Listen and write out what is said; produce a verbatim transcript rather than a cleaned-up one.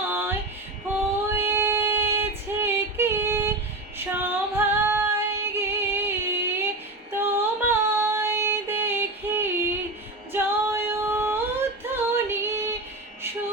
হয়েছে কি সভায় গিয়ে তোমায় দেখি জয়ধ্বনি।